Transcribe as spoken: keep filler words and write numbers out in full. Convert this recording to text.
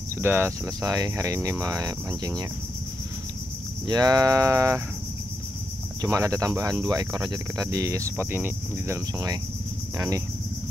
Sudah selesai hari ini mancingnya. Ya, cuma ada tambahan dua ekor aja kita di spot ini di dalam sungai. Nah nih.